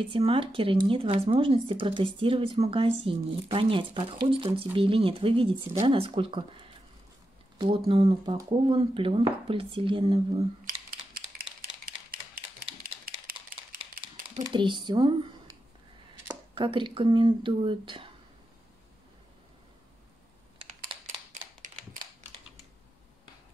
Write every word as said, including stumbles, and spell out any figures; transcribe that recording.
Эти маркеры нет возможности протестировать в магазине и понять, подходит он тебе или нет. Вы видите, да, насколько плотно он упакован, пленку полиэтиленовую. Потрясем, как рекомендуют.